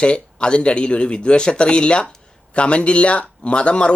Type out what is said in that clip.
അതിന്റെ അടിയിൽ ഒരു വിദ്വേഷത്തെറിയില്ല, കമൻറ്റില്ല, മതം.